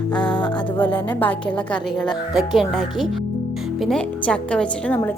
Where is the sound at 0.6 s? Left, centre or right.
Centre.